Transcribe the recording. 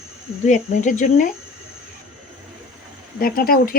2-1 মিনিটের জন্যে। ঢাকনাটা উঠিয়ে।